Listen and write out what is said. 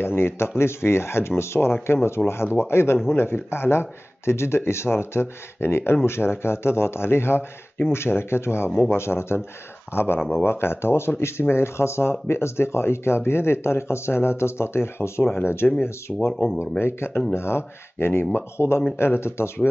يعني تقليص في حجم الصورة كما تلاحظ. وأيضا هنا في الأعلى تجد إشارة يعني المشاركة، تضغط عليها لمشاركتها مباشرة عبر مواقع التواصل الاجتماعي الخاصة بأصدقائك. بهذه الطريقة السهلة تستطيع الحصول على جميع الصور. انظر معي كأنها يعني مأخوذة من آلة التصوير.